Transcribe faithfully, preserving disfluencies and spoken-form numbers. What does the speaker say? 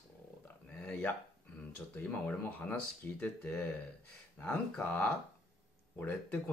そうだね。いや、うん、ちょっと今俺も話聞いてて、なんか俺ってこ